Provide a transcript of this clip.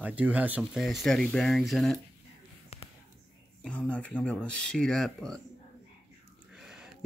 I do have some Fast Eddie bearings in it. I don't know if you're gonna be able to see that, but.